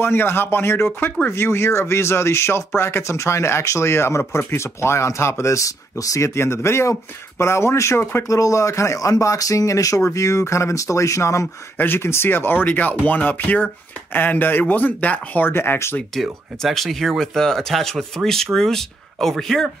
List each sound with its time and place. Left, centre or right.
0.0 s speech: left
3.9 s speech: left
6.3 s speech: left
8.2 s speech: left
11.8 s speech: left
12.6 s speech: left
15.4 s speech: left
16.2 s speech: centre